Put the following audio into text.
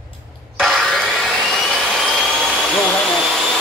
Ru hết nè.